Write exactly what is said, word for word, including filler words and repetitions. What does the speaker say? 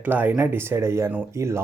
ఎట్లా అయినా డిసైడ్ అయ్యాను. ఈ.